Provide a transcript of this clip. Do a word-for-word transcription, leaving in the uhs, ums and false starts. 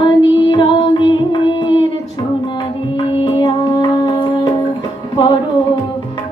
রঙের চুনরিয়া পরো।